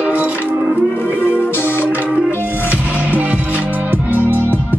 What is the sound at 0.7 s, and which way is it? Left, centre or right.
Music, left.